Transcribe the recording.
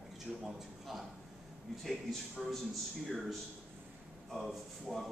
Because you don't want it too hot. You take these frozen spheres of foie.